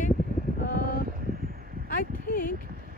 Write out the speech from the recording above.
I think.